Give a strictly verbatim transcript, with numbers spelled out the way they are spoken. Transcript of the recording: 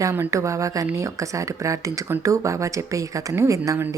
అంటూ బాబా గారిని ఒక్కసారి ప్రార్థించుకుంటూ బాబా చెప్పే ఈ కథని విందామండి.